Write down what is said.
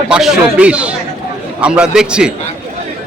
520 আমরা দেখছি।